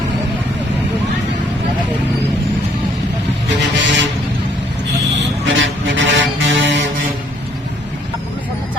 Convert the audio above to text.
அப்படின்னு.